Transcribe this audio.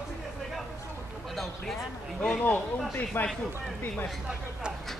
Da, prins? Nu, nu, un pic mai sus, un pic mai sus.